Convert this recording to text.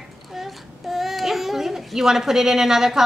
Yeah, leave it. You want to put it in another color?